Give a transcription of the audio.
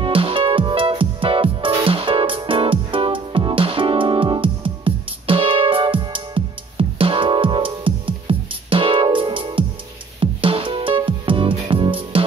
(no speech)